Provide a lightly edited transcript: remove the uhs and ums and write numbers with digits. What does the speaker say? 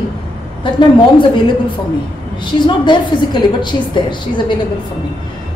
That my mom's available for me. She's not there physically, but she's there. She's available for me.